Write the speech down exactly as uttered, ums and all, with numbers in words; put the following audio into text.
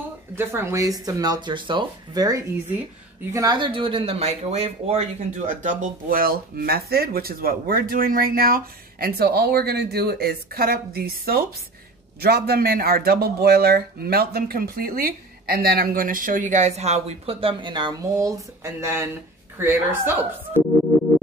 Different ways to melt your soap. Very easy. You can either do it in the microwave or you can do a double boil method, which is what we're doing right now. And so all we're gonna do is cut up these soaps, drop them in our double boiler, melt them completely, and then I'm gonna show you guys how we put them in our molds and then create our soaps.